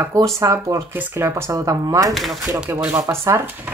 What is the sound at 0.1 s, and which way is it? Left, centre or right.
Speech, right.